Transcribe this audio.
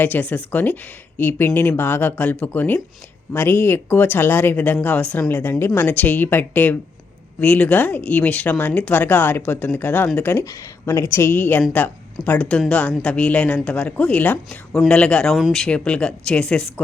చేసేసుకొని ఈ పిండిని బాగా కలుపుకొని, మరీ ఎక్కువ చల్లారే విధంగా అవసరం లేదండి. మన చెయ్యి పట్టే వీలుగా ఈ మిశ్రమాన్ని త్వరగా ఆరిపోతుంది కదా, అందుకని మనకి చెయ్యి ఎంత పడుతుందో అంత వీలైనంత వరకు ఇలా ఉండలుగా రౌండ్ షేపులుగా చేసేసుకొని.